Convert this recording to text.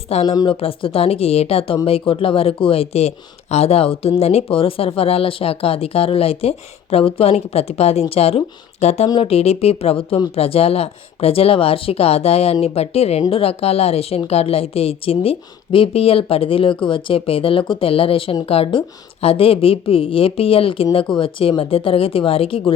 స్థానంలో ప్రస్తుతానికి ఏటా 90 కోట్ల వరకు అయితే ఆదా అవుతుందని పౌర సరఫరాల శాఖ అధికారులు అయితే ప్రభుత్వానికి ప్రతిపాదించారు. గతంలో టీడీపీ ప్రభుత్వం ప్రజల వార్షిక ఆదాయాన్ని బట్టి రెండు రకాల రేషన్ కార్డులు అయితే ఇచ్చింది. బీపీఎల్ పరిధిలోకి వచ్చే పేదలకు తెల్ల రేషన్ కార్డు, అదే ఏపీఎల్ కిందకు వచ్చే మధ్యతరగతి వారికి.